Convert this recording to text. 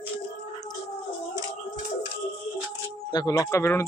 দেখো লক্কা বেরোনোর।